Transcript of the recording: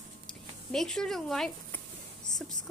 Make sure to like, subscribe.